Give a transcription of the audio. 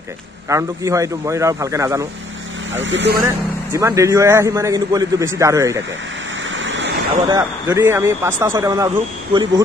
কাৰণটো কি হয় এইটো মই আৰু ভালকৈ নাজানো। আৰু কিন্তু মানে যিমান দেৰি হৈ আহে সিমানে কিন্তু কুঁৱলীটো বেছি ডাঠ হৈ আহি থাকে। আগতে যদি আমি 5টা 6টা মানত উঠোঁ, কুঁৱলী বহুত।